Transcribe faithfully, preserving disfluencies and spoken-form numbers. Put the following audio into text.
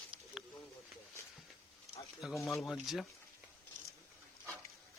দেখো মাল ভাজছে।